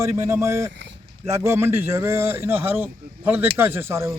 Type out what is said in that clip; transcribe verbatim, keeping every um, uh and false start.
મહિનામાં એ લાગવા માંડી છે. હવે એનો સારો ફળ દેખાય છે સારો એવું.